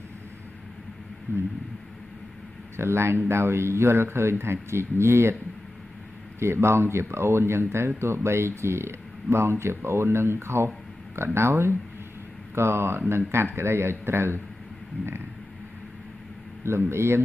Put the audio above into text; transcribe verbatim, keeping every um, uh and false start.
ស្រឡាញ់ដោយយល់ឃើញថាជាញាតិ ជាបងជាប្អូនអញ្ចឹងទៅ ទោះបីជាបងជាប្អូននឹងខុសក៏ដោយ ក៏នឹងកាត់ក្តីឲ្យត្រូវណា លំអៀង។